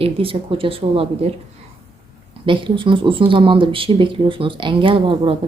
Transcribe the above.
Evliyse kocası olabilir. Bekliyorsunuz, uzun zamandır bir şey bekliyorsunuz. Engel var burada.